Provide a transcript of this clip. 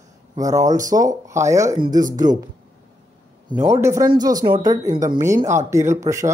were also higher in this group. No difference was noted in the mean arterial pressure.